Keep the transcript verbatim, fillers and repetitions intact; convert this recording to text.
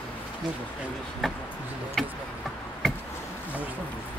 Nerede?